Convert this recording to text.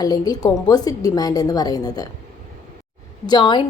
അല്ലെങ്കിൽ composite demand എന്ന് പറയുന്നത്. ജോയിന്റ്.